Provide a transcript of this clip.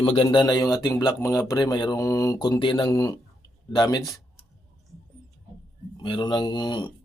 Maganda na yung ating block, mga pre, mayroong konti ng damage. Mayroon ng